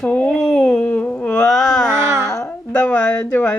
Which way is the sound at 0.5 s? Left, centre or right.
Left.